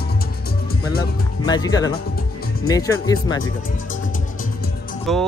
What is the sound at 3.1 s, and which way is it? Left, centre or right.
Speech, centre.